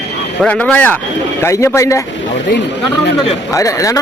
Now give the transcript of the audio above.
ഇപ്പൊ രണ്ടെണ്ണായാ കഴിഞ്ഞപ്പോ അതിന്റെ രണ്ടെണ്ണം.